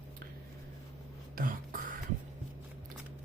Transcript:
Так.